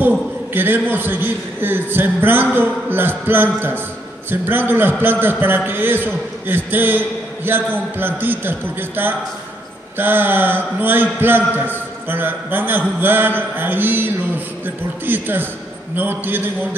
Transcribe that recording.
Queremos seguir sembrando las plantas para que eso esté ya con plantitas, porque no hay plantas, van a jugar ahí los deportistas, no tienen dónde.